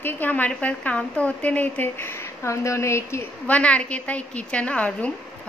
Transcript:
क्योंकि हमारे पास काम तो होते नहीं थे। हम दोनों एक ही 1 RK था, एक किचन और रूम।